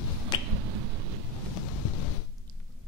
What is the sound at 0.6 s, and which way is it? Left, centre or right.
Finger snapping, right.